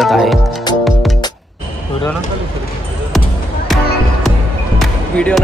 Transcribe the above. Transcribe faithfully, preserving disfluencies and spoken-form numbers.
आहेत. व्हिडिओ.